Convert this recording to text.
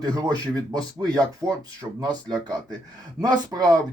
Гроші від Москви, як Форбс, щоб нас лякати. Насправді.